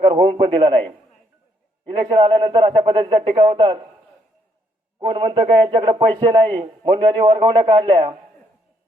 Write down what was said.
होऊन पण दिला नाही. इलेक्शन आल्यानंतर अशा पद्धतीच्या टीका होतात. कोण म्हणतं का यांच्याकडे पैसे नाही म्हणून यांनी वर्गवण्या काढल्या.